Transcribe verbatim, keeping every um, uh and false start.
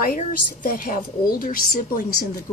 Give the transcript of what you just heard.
Spiders that have older siblings in the